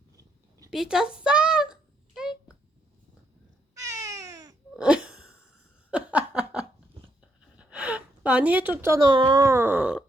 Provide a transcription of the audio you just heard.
삐졌어? 많이 해줬잖아.